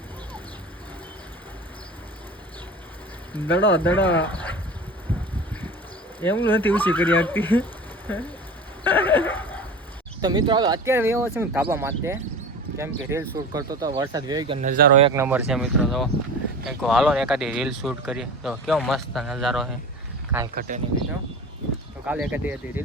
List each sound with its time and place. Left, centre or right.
3.3 s speech: centre
6.1 s speech: centre
8.8 s a sound: centre
10.2 s speech: centre
15.0 s speech: centre
20.6 s speech: right
22.0 s speech: centre